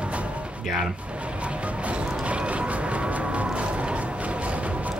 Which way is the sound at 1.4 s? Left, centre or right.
Right.